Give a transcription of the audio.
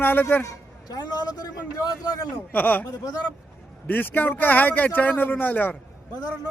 आलं तर? चॅनल आलं तरी मग देवाच लागेल ना. म्हणजे बाजारात. डिस्काउंट काय आहे काय चॅनलहून आल्यावर? बाजारात.